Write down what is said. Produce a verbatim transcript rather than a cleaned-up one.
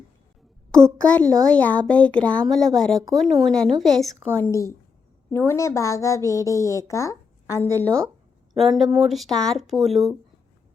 కుక్కర్లో యాభై గ్రాముల వరకు నూనెను వేసుకోండి. నూనె బాగా వేడయ్యాక అందులో రెండు మూడు స్టార్ పూలు.